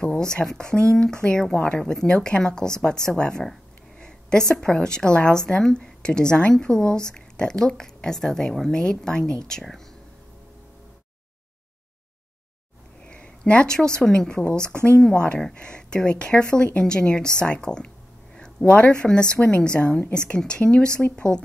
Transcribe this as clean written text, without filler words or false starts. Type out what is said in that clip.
Pools have clean, clear water with no chemicals whatsoever. This approach allows them to design pools that look as though they were made by nature. Natural swimming pools clean water through a carefully engineered cycle. Water from the swimming zone is continuously pulled